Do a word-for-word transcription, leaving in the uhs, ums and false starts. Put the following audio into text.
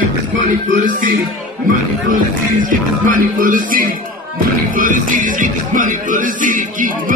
Money for the city, money for the city, get this money for the city, money for the city, get this money for the city, get.